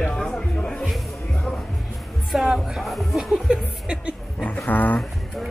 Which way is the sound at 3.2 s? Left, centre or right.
Centre.